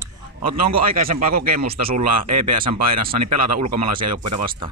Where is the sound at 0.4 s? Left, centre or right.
Right.